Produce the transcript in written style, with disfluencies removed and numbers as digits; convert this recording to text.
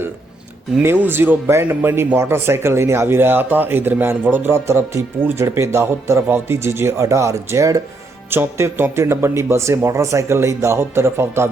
9002 નંબરની મોટરસાયકલ લઈને આવી રહ્યા હતા. એ દરમિયાન વડોદરા તરફથી પૂર ઝડપે દાહોદ તરફ આવતી GJ 18 Z 7473 નંબરની બસે મોટરસાયકલ લઈ દાહોદ તરફ આવતા.